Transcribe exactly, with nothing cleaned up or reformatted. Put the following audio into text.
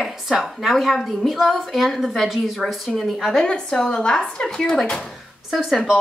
Okay, so now we have the meatloaf and the veggies roasting in the oven. So the last step here, like, so simple.